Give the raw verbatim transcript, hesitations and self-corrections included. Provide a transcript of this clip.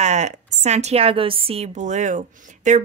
Uh, Santiago Sea Blue. They're